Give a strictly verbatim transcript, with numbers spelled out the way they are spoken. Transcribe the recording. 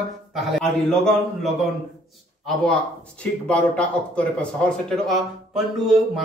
ताहले आडी लगन लगन आबोआ ठीक बारोटा अक्तो रे पे शहर सेटेरोआ। पंडुआ।